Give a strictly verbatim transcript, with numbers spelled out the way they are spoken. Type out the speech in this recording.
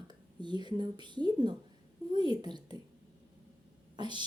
Їх необхідно витерти. А